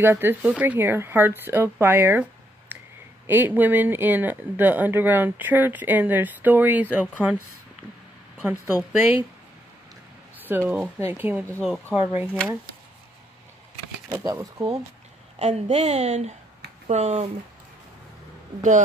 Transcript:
Got this book right here, Hearts of Fire, 8 Women in the Underground Church and Their Stories of Constal Faith. So then it came with this little card right here. Thought that was cool. And then from the